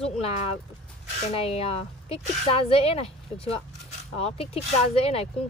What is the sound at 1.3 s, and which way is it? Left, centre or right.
Speech, left.